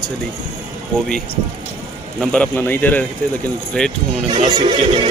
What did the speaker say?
से ली, वो भी नंबर अपना नहीं दे रहे थे, लेकिन रेट उन्होंने मुनासिब किया तो मैंने।